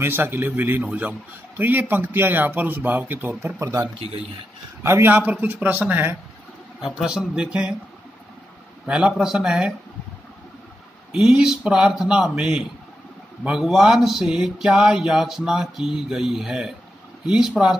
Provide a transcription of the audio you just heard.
हमेशा के लिए विलीन हो जाऊं। तो ये पंक्तियां यहाँ पर उस भाव के तौर पर प्रदान की गई हैं। अब यहाँ पर कुछ प्रश्न है, अब प्रश्न देखें। पहला प्रश्न है, इस प्रार्थना में भगवान से क्या याचना की गई है? इस प्रार्थना।